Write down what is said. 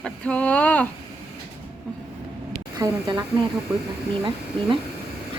ปะโถ ใครมันจะรักแม่เท่าปึ๊กนะมีไหมมีไหม?